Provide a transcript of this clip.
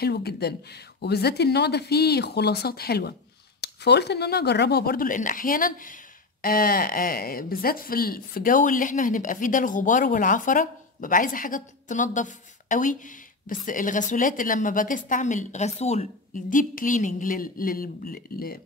حلو جدا، وبالذات النوع ده فيه خلاصات حلوة، فقلت ان أنا أجربها برضو، لأن أحيانا بالذات في جو اللي إحنا هنبقى فيه ده، الغبار والعفره، ببقى عايزه حاجة تنظف قوي. بس الغسولات اللي لما باجي استعمل غسول deep cleaning.